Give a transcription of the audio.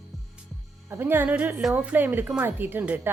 അപ്പം ഞാനൊരു ലോ ഫ്ലെയിമിലേക്ക് മാറ്റിയിട്ടുണ്ട് കേട്ടോ.